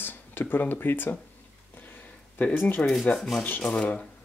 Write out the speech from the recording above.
To put on the pizza. There isn't really that much of a